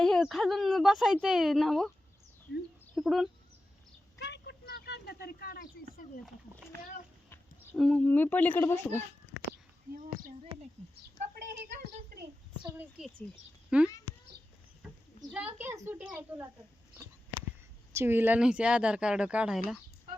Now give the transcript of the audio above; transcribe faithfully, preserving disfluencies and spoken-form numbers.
हे खालून बसायचंय ना हो इकडून. काय कुठनं काढलं तरी काढायचंय सगळं आता. मग मी पलीकडे बसू का? हे वाट्यावर राहिलं की. कपडे हे घाल दुसरी. सगळे घ्यायची. हं? जाऊ की, सुटी आहे तुला तर. चिवीला न्यायचे आधार कार्ड काढायला.